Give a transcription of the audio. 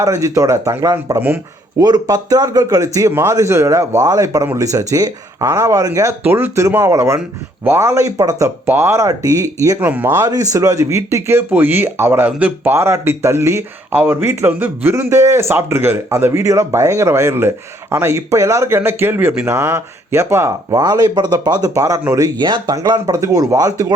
ரஞ்சித்தோட தங்கலான் படமும் ஒரு 10 நாட்கள் கழித்து மாரிசோட வாழை படம் ரிலீஸ் ஆச்சு. ஆனால் பாருங்க, தொல் திருமாவளவன் வாழை படத்தை பாராட்டி இயக்குனர் மாரி செல்வராஜ் வீட்டுக்கே போய் அவரை வந்து பாராட்டி தள்ளி அவர் வீட்டில் வந்து விருந்தே சாப்பிட்ருக்காரு. அந்த வீடியோலாம் பயங்கர வைரல். ஆனால் இப்போ எல்லாருக்கும் என்ன கேள்வி அப்படின்னா, ஏப்பா வாழை படத்தை பார்த்து பாராட்டினவர் ஏன் தங்கலான் படத்துக்கு ஒரு வாழ்த்து கூட